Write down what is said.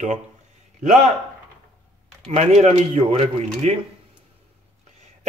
La maniera migliore quindi